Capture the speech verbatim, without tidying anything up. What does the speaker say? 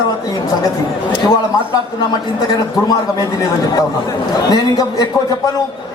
తర్వాత ఈ సంగతి ఇవాళ మాట్లాడుతున్నామంటే ఇంతకైనా దుర్మార్గం ఏది లేదని చెప్తా ఉన్నాను. నేను ఇంకా ఎక్కువ చెప్పను.